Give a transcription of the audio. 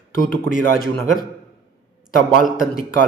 தூத்துக்குடி ராஜீவ் நகர் தபால் தந்தி.